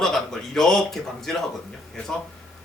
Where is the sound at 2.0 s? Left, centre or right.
Centre.